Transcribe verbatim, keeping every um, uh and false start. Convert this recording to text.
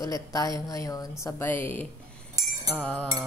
Ulit tayo ngayon, sabay uh,